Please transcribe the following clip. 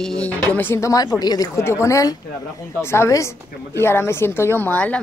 Y yo me siento mal porque yo discutí con él, ¿sabes? Y ahora me siento yo mal.